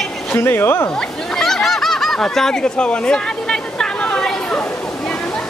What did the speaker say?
सुनै हो? चाँदीको छ भने? चाँदीलाई त तामा बनाइयो।